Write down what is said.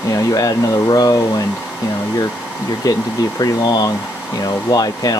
You add another row and you're getting to be a pretty long, wide panel.